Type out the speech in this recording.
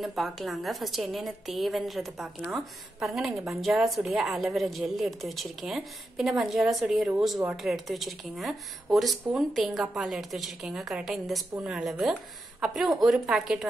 பார்க்கலாங்க. ஃபஸ்ட்டு என்னென்ன தேவைன்றதை பார்க்கலாம். பாருங்கள், நான் இங்கே பஞ்சாராஸுடைய aloe vera gel எடுத்து வச்சுருக்கேன். பின்ன பஞ்சாராஸுடைய ரோஸ் வாட்டர் எடுத்து வச்சுருக்கேங்க. ஒரு ஸ்பூன் தேங்காய் பால் எடுத்து வச்சுருக்கேங்க, கரெக்டாக இந்த ஸ்பூன் அளவு. அப்புறம் ஒரு பேக்கெட்.